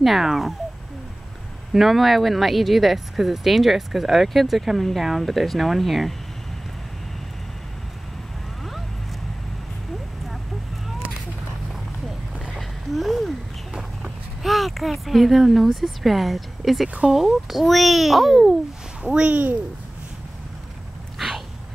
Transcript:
Now. Normally I wouldn't let you do this because it's dangerous because other kids are coming down, but there's no one here. Your little nose is red. Is it cold? Wee. Oh. Wee. Hi.